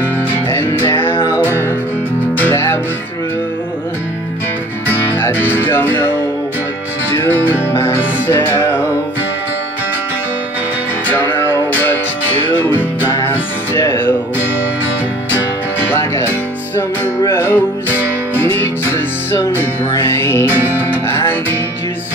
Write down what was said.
And now that we're through, I just don't know what to do with myself. Don't know what to do with myself. Like a summer rose needs the sun and rain, I need you.